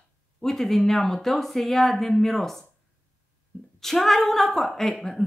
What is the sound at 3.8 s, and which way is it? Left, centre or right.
Speech, centre.